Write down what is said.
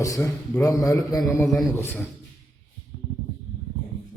Bura Mevlüt'le Ramazan'ın odası.